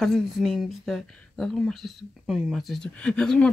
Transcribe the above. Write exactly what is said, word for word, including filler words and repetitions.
Cousins' names that that's what my sister I mean my sister that's what my.